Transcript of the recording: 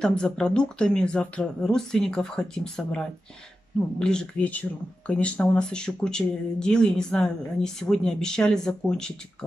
Там за продуктами, завтра родственников хотим собрать. Ну, ближе к вечеру. Конечно, у нас еще куча дел. Я не знаю, они сегодня обещали закончить.